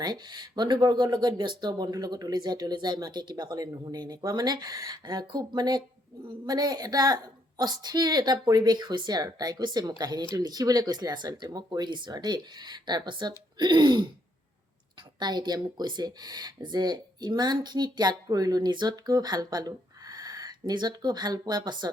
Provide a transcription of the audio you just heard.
নাই, বন্ধুবৰ্গৰ লগত ব্যস্ত, বন্ধুৰ লগত অলৈ যায় তলৈ যায়, মাকে কিবা ক'লে নুশুনে, এনেকুৱা মানে খুব মানে এটা অস্থিৰ এটা পৰিৱেশ হৈছে। আৰু তাই কৈছে, মোক কাহিনীটো লিখিবলৈ কৈছিলে আচলতে, মই কৈ দিছোঁ আৰু দেই। তাৰপাছত তাই এতিয়া মোক কৈছে যে ইমানখিনি ত্যাগ কৰিলোঁ, নিজতকৈও ভাল পালোঁ, নিজতকৈ ভাল পোৱাৰ পাছত।